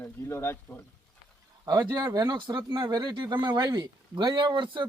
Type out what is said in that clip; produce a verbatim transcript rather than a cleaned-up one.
જિલ્લો રાજકોટ. હવે જે આ વેનોક્સ રત્ના વેરાયટી તમે વાવી, ગયા વર્ષે.